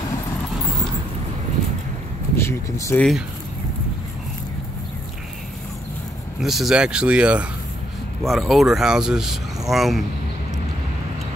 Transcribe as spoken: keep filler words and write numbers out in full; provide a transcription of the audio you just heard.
As you can see, this is actually a, a lot of older houses. Um,